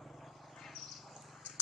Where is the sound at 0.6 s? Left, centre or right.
Centre.